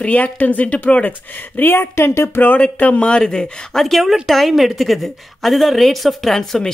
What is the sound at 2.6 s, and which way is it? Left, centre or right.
Speech, left.